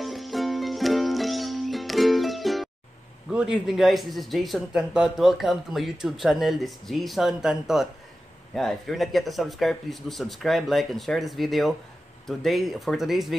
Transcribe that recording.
Good evening, guys. This is Jason Tantot. Welcome to my YouTube channel. This is Jason Tantot. Yeah, if you're not yet a subscriber, please do subscribe, like, and share this video. For today's video,